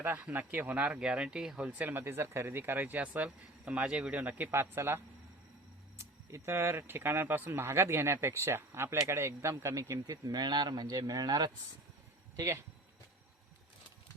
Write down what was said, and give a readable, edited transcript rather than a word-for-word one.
नक्की होणार, गॅरंटी. होलसेलमध्ये जर खरेदी करायची असेल तर माझे व्हिडिओ नक्की पाहत चला. इतर ठिकाणांपासून महागात घेण्यापेक्षा आपल्याकडे एकदम कमी किमतीत मिळणार म्हणजे मिळणारच. ठीक आहे.